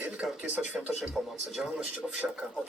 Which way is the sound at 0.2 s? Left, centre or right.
Centre.